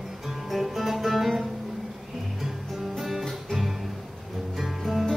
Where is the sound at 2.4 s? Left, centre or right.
Centre.